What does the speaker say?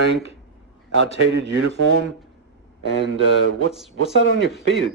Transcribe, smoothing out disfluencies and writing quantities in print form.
Rank, outdated uniform, and what's that on your feet?